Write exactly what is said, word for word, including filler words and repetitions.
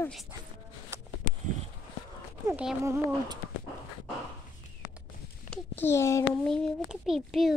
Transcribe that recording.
¿Dónde está? Te amo mucho. Te quiero, mi bebé, pipí.